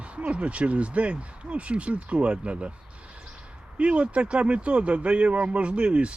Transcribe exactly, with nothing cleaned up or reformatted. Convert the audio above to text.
Можна через день. В общем, слідкувати треба. І от така метода дає вам можливість.